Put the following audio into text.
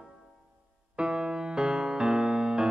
(no speech)